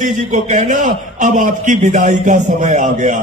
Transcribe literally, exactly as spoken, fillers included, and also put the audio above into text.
जी को कहना अब आपकी विदाई का समय आ गया।